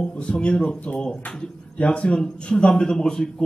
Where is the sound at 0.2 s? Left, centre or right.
Left.